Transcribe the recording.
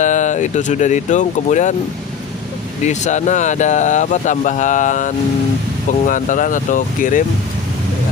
Itu sudah dihitung. Kemudian di sana ada apa tambahan pengantaran atau kirim.